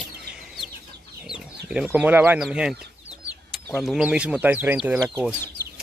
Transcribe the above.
Miren cómo es la vaina, mi gente. Cuando uno mismo está al frente de la cosa.